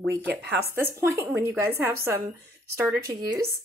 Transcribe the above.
we get past this point, when you guys have some starter to use.